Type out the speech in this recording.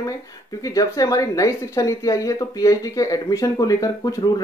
में, क्योंकि जब से हमारी नई शिक्षा नीति आई है तो पीएचडी के एडमिशन को लेकर कुछ रूल।